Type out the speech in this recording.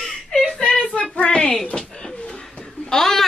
He said it's a prank. Oh my.